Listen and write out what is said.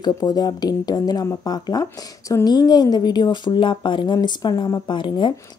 போகுது அப்படின்ட்டு வந்து நம்ம பார்க்கலாம். ஸோ நீங்கள் இந்த வீடியோவை ஃபுல்லாக பாருங்கள், மிஸ் பண்ணாமல் பாருங்கள்.